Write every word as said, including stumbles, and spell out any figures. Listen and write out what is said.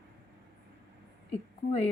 ఎక్కువ.